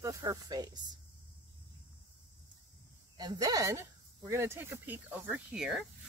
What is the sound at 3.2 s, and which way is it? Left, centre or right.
Speech, centre.